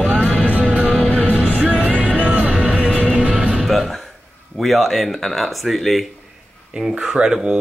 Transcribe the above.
But we are in an absolutely incredible